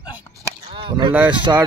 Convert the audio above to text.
ஒரு நல்ல ஷாட்.